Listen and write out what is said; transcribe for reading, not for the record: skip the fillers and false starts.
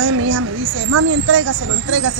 Mi hija me dice, mami, entrégaselo, entrégaselo.